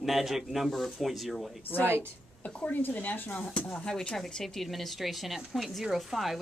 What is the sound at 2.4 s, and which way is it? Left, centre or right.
Speech, left.